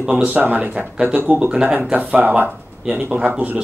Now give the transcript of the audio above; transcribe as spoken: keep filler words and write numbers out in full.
Pembesar malaikat. Kataku berkenaan kafarat, yakni penghapus dosa.